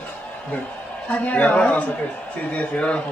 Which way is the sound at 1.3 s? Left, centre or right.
Left.